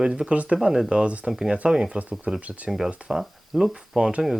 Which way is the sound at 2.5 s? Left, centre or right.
Right.